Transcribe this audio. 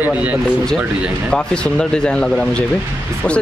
मुझे डिजाइन है, काफ़ी सुंदर डिज़ाइन लग रहा है मुझे भी। और